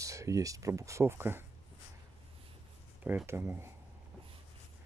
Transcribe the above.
Есть пробуксовка, поэтому.